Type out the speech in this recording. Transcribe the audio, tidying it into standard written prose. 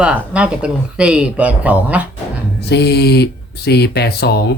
ว่าน่าจะเป็น482นะ 4 482